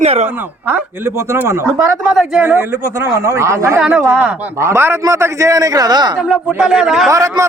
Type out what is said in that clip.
వెళ్ళిపోతున్నావు అన్నావు. నువ్వు భారత్ మాతకి చేయను. వెళ్ళిపోతున్నావు అన్నావు. అంటే అనవా? భారత్ మాతకి జయానికి రాదా? దేశంలో పుట్టలేదా? భారత్ మాత.